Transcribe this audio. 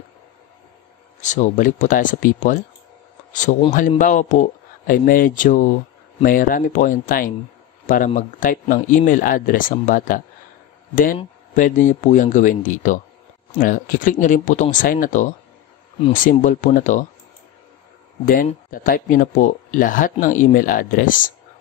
So, balik po tayo sa people. So, kung halimbawa po ay medyo marami po kayong time para mag-type ng email address ng bata, then pwede niyo po yung gawin dito. Kiklik nyo rin po tong sign na to, yung symbol po na to. Then, type nyo na po lahat ng email address.